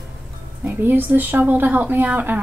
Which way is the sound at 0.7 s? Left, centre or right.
Right.